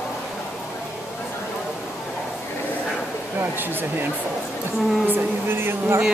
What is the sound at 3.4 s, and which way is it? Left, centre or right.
Speech, right.